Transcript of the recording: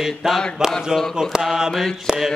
Tak bardzo kochamy Cię.